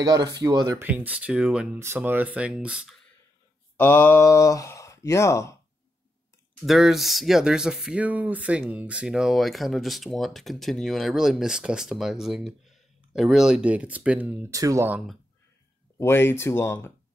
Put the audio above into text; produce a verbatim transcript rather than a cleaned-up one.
I got a few other paints too and some other things. Uh, yeah. There's, yeah, there's a few things, you know, I kinda just want to continue, and I really miss customizing. I really did. It's been too long. Way too long.